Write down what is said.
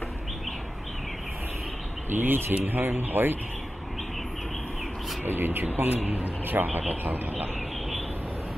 以前向海係完全轟炸個炮台啦。